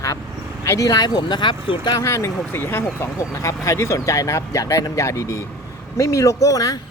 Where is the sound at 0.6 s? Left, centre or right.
Left.